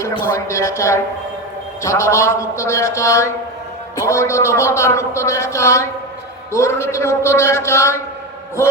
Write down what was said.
বৈষম্যহীন দেশ চাই, চাঁদাবাজ মুক্ত দেশ চাই, অবৈধ দখলদার মুক্ত দেশ চাই, দুর্নীতি মুক্ত দেশ চাই।